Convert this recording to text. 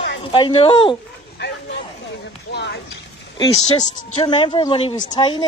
I know. I love him. He's just, do you remember when he was tiny?